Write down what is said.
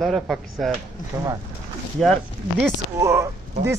Pakistan. Come on. यार, this.